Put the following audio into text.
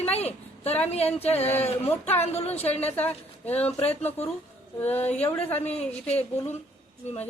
नाही तर आम्ही यांच्या मोठं आंदोलन छेडण्याचा प्रयत्न करू. एवढेच आम्ही इथे बोलून मी माझे.